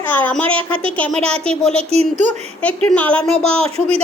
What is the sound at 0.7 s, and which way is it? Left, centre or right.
Speech, right.